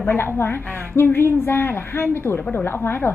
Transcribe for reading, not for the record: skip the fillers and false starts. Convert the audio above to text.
Mới lão hóa. Nhưng riêng da là 20 tuổi là bắt đầu lão hóa rồi.